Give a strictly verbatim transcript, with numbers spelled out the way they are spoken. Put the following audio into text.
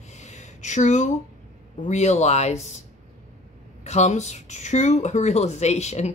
True realize comes, true realization.